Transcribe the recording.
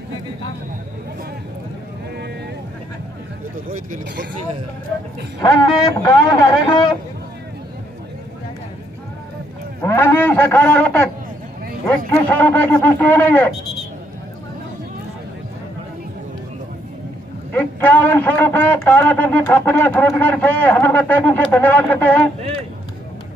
ये तो रोहित के लिए है। संदीप गांव धारेडू, मनीष अखाड़ा रोहतक, 2100 रुपए की कुश्ती हो रही है। 5100 रुपए ताराचंद जी थापड़िया सूरतगढ़ से हम उनका तहे दिल से धन्यवाद करते हैं।